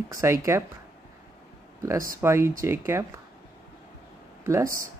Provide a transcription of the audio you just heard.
X I cap plus y j cap plus